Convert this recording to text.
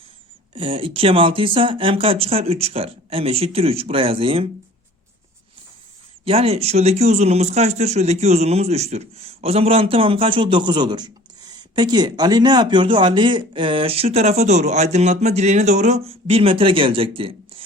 2M 6 ise M kaç çıkar? 3 çıkar. M eşittir 3. Buraya yazayım. Yani şuradaki uzunluğumuz kaçtır? Şuradaki uzunluğumuz 3'tür. O zaman buranın tamamı kaç olur? 9 olur. Peki Ali ne yapıyordu? Ali şu tarafa doğru, aydınlatma direğine doğru 1 metre gelecekti.